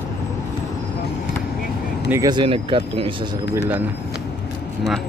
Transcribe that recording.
Hindi kasi nag-cut tong isa sa kabila na. Ma.